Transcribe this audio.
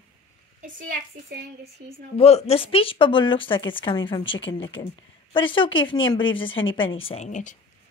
Is she actually saying this? He's not. Well, the speech bubble looks like it's coming from Chicken Licken, but it's okay if Niam believes it's Henny Penny saying it.